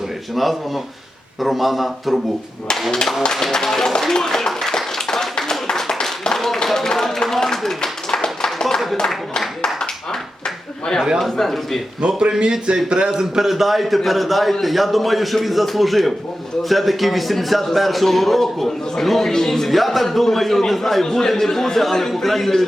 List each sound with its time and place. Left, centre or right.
0.3 s speech: centre
3.5 s a man's voice: centre
4.1 s clapping: centre
5.7 s a sound: centre
6.7 s a man's voice: centre
7.8 s a sound: left
9.8 s a sound: left
11.2 s speech: centre
12.0 s speech: right
13.1 s a man's voice: centre
13.5 s a man's voice: centre